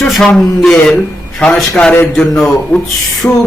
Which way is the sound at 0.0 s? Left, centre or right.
Centre.